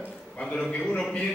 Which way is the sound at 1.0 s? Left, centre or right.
Centre.